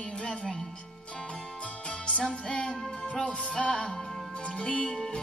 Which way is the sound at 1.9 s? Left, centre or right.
Left.